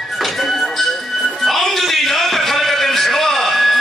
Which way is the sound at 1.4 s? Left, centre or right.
Centre.